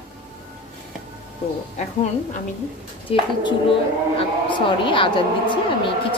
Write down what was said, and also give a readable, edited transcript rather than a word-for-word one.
তো এখন আমি যেহেতু চুলো, সরি আজান দিচ্ছি, আমি।